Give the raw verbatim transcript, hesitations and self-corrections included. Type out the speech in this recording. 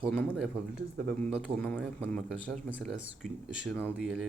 Tonlama da yapabiliriz de ben bunda tonlama yapmadım arkadaşlar. Mesela gün ışığın aldığı yerleri.